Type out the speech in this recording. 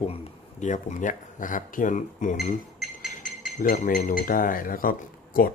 ปุ่มเดียวปุ่มเนี้ยนะครับ ที่มันหมุน เลือกเมนูได้แล้วก็กด